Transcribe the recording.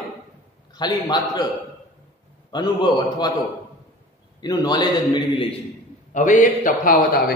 ખાલી માત્ર અનુભવ અથવા તો એનું નોલેજ જ મેળવી લઈશું. હવે એક તફાવત આવે.